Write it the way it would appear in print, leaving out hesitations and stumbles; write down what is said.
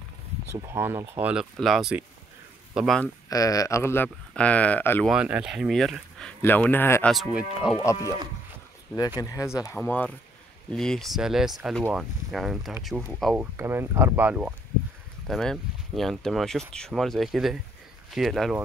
سبحان الخالق العظيم. طبعا أغلب ألوان الحمير لونها أسود أو أبيض، لكن هذا الحمار ليه ثلاث ألوان، يعني أنت هتشوفه أو كمان أربع ألوان. تمام، يعني أنت ما شفتش حمار زي كده في الألوان.